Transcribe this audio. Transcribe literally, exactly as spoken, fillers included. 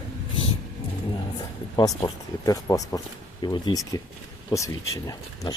І паспорт, і техпаспорт, і водійське посвідчення. На жаль.